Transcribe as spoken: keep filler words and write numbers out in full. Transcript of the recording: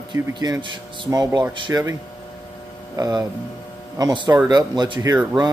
cubic inch small block Chevy. Um, I'm gonna start it up and let you hear it run.